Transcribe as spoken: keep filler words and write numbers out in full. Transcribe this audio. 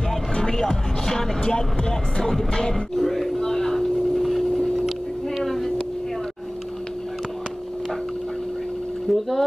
That grill, Shana, get that, so you better. Taylor, Missus Taylor. What's up?